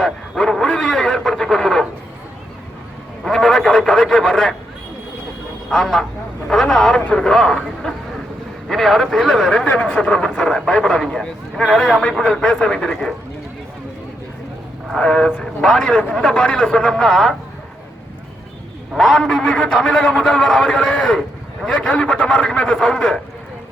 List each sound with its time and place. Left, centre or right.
0.0 s a sound: centre
3.2 s a sound: centre
5.6 s a man's voice: centre
9.6 s a man's voice: centre
14.9 s a man's voice: centre
16.0 s a man's voice: left
18.9 s a man's voice: centre